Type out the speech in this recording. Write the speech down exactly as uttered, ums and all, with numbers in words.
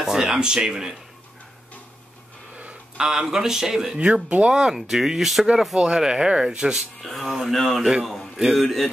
That's it. I'm shaving it. I'm gonna shave it. You're blonde, dude. You still got a full head of hair. It's just... Oh, no, no. It, dude, it,